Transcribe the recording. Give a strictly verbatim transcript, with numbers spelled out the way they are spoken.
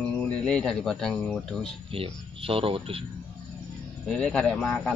Ngingu lele daripada ngingu wedhus. Iya, soro wedhus. Lele karek makan.